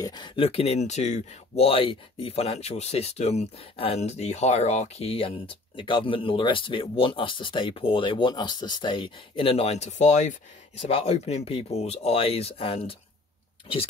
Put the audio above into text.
Looking into why the financial system and the hierarchy and the government and all the rest of it want us to stay poor. They want us to stay in a 9 to 5. It's about opening people's eyes and just